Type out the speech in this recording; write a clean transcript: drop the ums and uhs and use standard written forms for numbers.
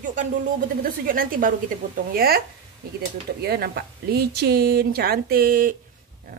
Sejukkan dulu, betul-betul sejuk, nanti baru kita potong ya. Ni kita tutup ya, nampak licin, cantik.